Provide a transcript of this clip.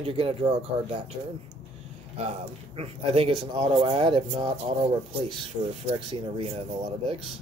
You're going to draw a card that turn. I think it's an auto add, if not auto replace for Phyrexian Arena in a lot of decks.